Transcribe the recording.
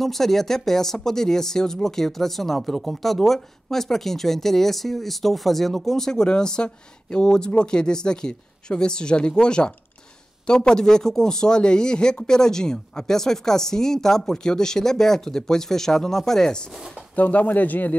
Não precisaria ter a peça, poderia ser o desbloqueio tradicional pelo computador, mas para quem tiver interesse, estou fazendo com segurança o desbloqueio desse daqui. Deixa eu ver se já ligou já. Então pode ver que o console aí recuperadinho. A peça vai ficar assim, tá? Porque eu deixei ele aberto, depois de fechado não aparece. Então dá uma olhadinha ali.